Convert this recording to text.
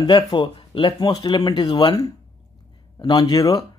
And therefore, leftmost element is 1, non-zero.